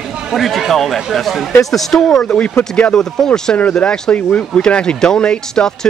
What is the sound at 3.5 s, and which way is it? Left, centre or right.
Speech, left.